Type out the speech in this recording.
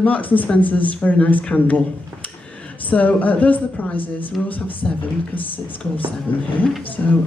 Marks and Spencer's very nice candle. So those are the prizes. We always have seven because it's called seven here. So.